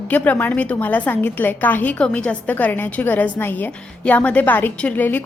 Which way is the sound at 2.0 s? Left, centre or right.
Centre.